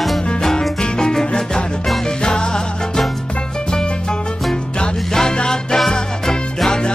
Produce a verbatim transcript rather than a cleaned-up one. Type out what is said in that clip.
Da da da da da da da.